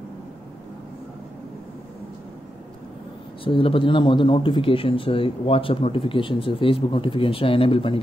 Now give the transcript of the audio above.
So இதில் பார்த்தீங்கன்னா நம்ம வந்து notifications, WhatsApp notifications, Facebook notification enable பண்ணிக்கலாம்.